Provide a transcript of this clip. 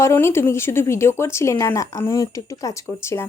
করোনি, তুমি কি শুধু ভিডিও করছিলে? না না, আমিও একটু একটু কাজ করছিলাম।